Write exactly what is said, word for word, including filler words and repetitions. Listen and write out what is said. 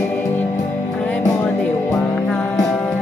I'm only one.